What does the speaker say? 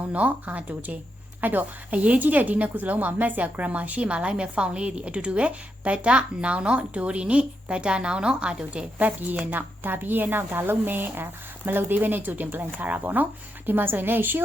の後で အဲ့တော့အရေးကြီးတဲ့ဒီနှစ်ခုစလုံးမှာမှတ်စရာ grammar ရှေ့မှာလိုက်မဲ့ form လေးဒီအတူတူပဲ။ Better noun တော့ဒိုဒီနိ better noun တော့ ato de but ပြီးတဲ့နောက်ဒါပြီးတဲ့နောက်ဒါလုပ်မယ်အဲမလုပ်သေးဘဲနဲ့ကြိုတင် plan ချတာပေါ့နော်ဒီမှာဆိုရင်လည်း she